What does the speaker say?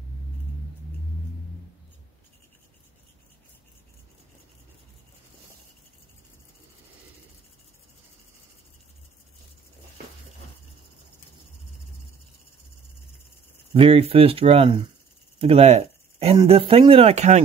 Very first run. Look at that. And the thing that I can't